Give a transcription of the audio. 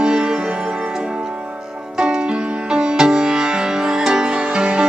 (no speech)